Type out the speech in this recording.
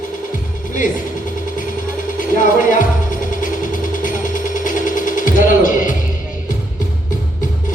Please या, आपण या जरा लवकर.